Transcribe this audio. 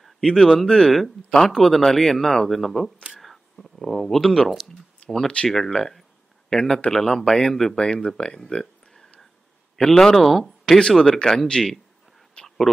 இது வந்து தாக்குவதனாலே என்ன ஆகுது, நம்ம ஒதுங்குறோம் உணர்ச்சிகளில், எண்ணத்துலலாம் பயந்து பயந்து பயந்து எல்லாரும் பேசுவதற்கு அஞ்சி ஒரு